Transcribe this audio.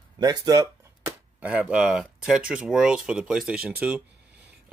Next up, I have Tetris Worlds for the PlayStation 2.